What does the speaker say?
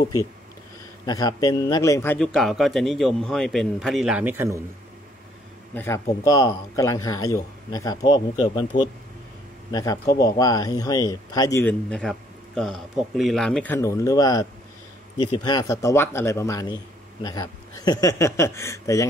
ผิด นะครับ เป็นนักเลงพระยุคเก่าก็จะนิยมห้อยเป็นพระลีลาเม็ดขนุน นะครับ ผมก็กำลังหาอยู่นะครับ เพราะว่าผมเกิดวันพุธ นะครับเขาบอกว่าให้ห้อยพระยืนนะครับ ก็พวกลีลาเม็ดขนุนหรือว่า 25 ศตวรรษอะไรประมาณนี้นะครับ แต่ยัง